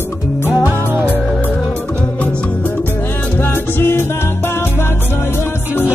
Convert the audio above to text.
Megachi magba Yesu.